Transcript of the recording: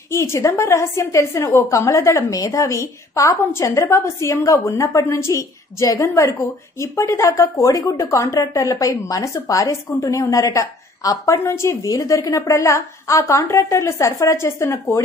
ఈ చిదంబరం రహస్యం తెలిసిన ఓ కమలదళ మేధావి పాపం చంద్రబాబు సీఎంగా ఉన్నప్పటి నుంచి జగన్ వరకు ఇప్పటిదాకా కోడిగుడ్డు కాంట్రాక్టర్లపై మనసు పారేసుకుంటూనే ఉన్నారట. అప్పటి నుంచి వీలు దొరికినప్పుడల్లా ఆ కాంట్రాక్టర్లు సరఫరా చేస్తున్న కోడి